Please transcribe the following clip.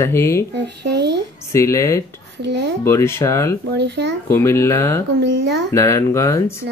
Rajshahi, Sylhet, Sylhet, Barishal, Barishal, Comilla, Comilla, Narayanganj.